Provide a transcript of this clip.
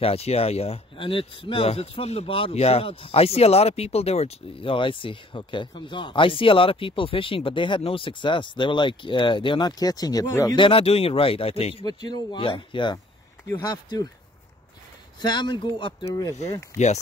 Catch. Yeah. And it smells. Yeah. It's from the bottle. Yeah. I see a lot of people, they were, oh, I see. Okay. Comes off. I see a lot of people fishing, but they had no success. They were like, they're not catching it. Well, they're not doing it right, I think. But you know why? Yeah. You have to, salmon go up the river. Yes.